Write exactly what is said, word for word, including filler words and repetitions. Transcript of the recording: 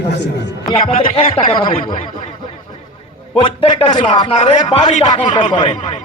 আমি আপনাদের একটা কথা বলবো, প্রত্যেকটা ছিল আপনাদের বাড়িটা কন্ট্রোল করেন।